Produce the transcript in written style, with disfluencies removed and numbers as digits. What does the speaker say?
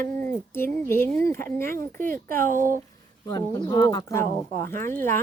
กินดินพันยังคือเก่า ส่วนเพิ่นห่อข้าวต้ม ลูกเขาก็หันหลัง